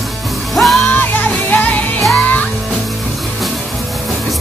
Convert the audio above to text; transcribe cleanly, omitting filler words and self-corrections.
Oh, yeah, yeah, yeah.